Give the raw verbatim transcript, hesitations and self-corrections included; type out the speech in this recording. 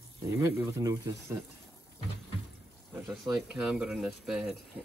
Now you might be able to notice that there's a slight camber in this bed.